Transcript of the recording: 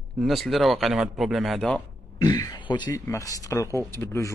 الناس اللي راه واقع لهم هذا ال problème هذا خوتي، ما خص تقلقوا، تبدلوا.